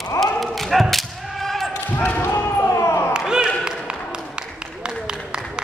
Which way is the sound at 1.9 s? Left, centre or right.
Left.